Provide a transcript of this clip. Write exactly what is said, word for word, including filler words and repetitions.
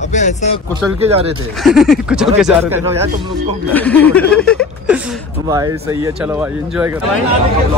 अबे ऐसा कुचल के जा रहे थे, कुचल के जा रहे थे यार तुम लोग को। भाई सही है, चलो भाई एंजॉय करो।